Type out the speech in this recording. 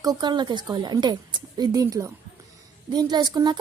కుక్కర్లోకి వేసుకోవాలి. అంటే దీంట్లో వేసుకున్నాక.